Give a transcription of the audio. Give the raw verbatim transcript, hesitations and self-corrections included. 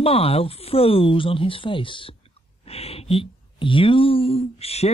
Smile froze on his face. Y- you share.